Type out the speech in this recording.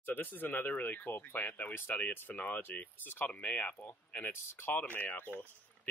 So this is another really cool plant that we study its phenology. This is called a mayapple, and it's called a mayapple